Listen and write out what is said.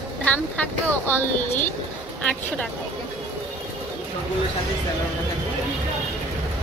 দাম থাকবে অনলি 800 টাকা। সবগুলোর সাথে স্যালোয়ারটা থাকবে।